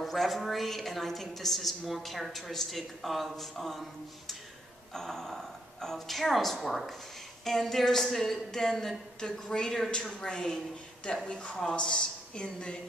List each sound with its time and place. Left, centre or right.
0.0 s a woman's voice: centre; by 12.7 s left